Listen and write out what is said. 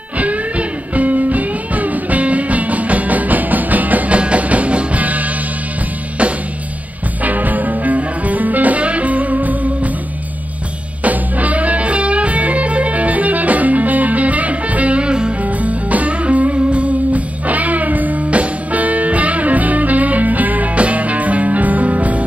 (no speech)